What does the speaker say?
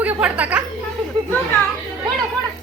फुगे फोडता का? फोडा फोडा.